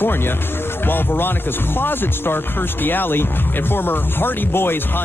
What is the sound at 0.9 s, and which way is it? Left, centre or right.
Speech, left.